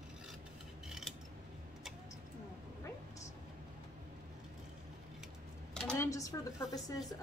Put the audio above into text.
All right. And then just for the purposes